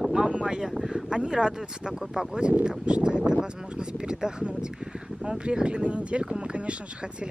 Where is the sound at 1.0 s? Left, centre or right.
Right.